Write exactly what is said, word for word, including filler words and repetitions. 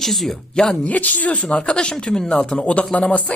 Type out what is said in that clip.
Çiziyor. Ya niye çiziyorsun arkadaşım tümünün altını? Odaklanamazsın.